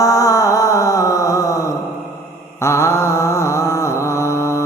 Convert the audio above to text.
আ।